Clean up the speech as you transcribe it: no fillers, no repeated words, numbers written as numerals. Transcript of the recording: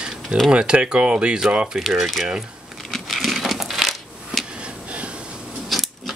I'm going to take all these off of here again.